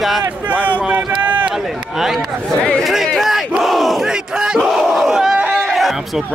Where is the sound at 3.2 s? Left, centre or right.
Centre.